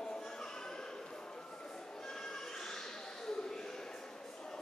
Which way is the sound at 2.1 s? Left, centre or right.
Centre.